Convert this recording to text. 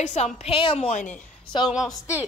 Some Pam on it so it won't stick.